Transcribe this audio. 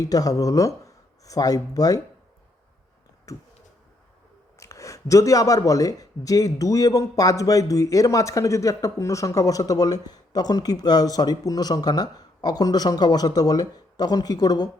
এইটা হবে হলো 5/2। যদি আবার বলে যে এই 2 এবং 5/2 এর মাঝখানে যদি একটা পূর্ণ সংখ্যা বসাতে বলে, তখন কি, সরি, পূর্ণ সংখ্যা না, অখণ্ড সংখ্যা বসাতে বলে, তখন কি করব?